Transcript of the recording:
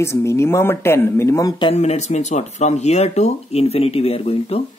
Is minimum 10. Minimum 10 minutes means what? From here to infinity we are going to.